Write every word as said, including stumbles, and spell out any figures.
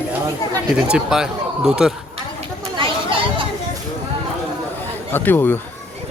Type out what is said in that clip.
हे त्यांचे पाय धोतर अतिभव्य.